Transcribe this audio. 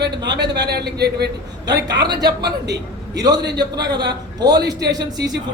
ఏంటి, నా మీద మ్యాన్ హ్యాండ్లింగ్ చేయడం ఏంటి? దానికి కారణం చెప్పమనండి. ఈ రోజు నేను చెప్తున్నా కదా, police station CC.